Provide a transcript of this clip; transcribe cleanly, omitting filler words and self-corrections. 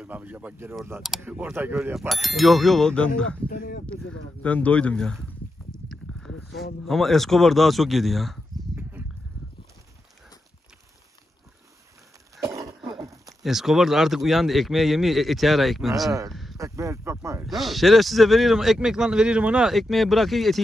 Amca bak gene oradan. Orada göl yapar. Yok yok, ben doydum ya. Ama Escobar daha çok yedi ya. Escobar da artık uyandı, ekmeğe yemiyor, eti ara ekmeğini. He, ekmeğe hiç bakmayın. Şerefsize veriyorum ekmek lan, veriyorum ona, ekmeğe bırakıyor, eti.